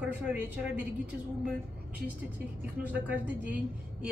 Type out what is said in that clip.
Хорошего вечера, берегите зубы, чистите их, их нужно каждый день. И